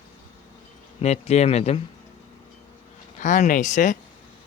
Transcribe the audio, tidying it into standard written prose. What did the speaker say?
Netleyemedim. Her neyse.